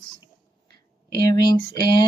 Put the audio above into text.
Earrings.